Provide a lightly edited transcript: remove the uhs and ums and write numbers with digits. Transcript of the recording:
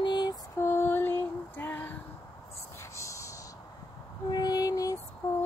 Is falling down. Splash. Rain is falling.